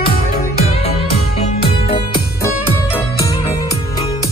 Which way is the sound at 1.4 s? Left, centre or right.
Left.